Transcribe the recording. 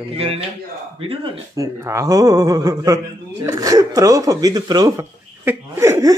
Video ना। आहो, proof, with proof.